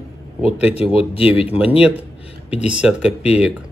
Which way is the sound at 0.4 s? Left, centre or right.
Left.